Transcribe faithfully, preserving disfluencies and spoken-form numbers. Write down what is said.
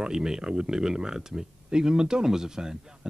Mate. I wouldn't, it wouldn't have mattered to me. Even Madonna was a fan. And